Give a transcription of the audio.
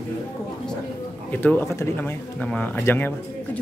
Itu apa tadi namanya? Nama ajangnya apa?